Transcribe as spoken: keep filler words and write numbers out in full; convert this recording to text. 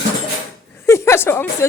Я ж вам сьогодні.